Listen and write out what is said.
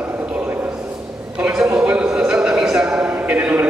Por todo lo demás. Comencemos pues nuestra Santa Misa en el nombre.